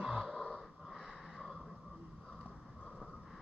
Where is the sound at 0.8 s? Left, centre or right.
Centre.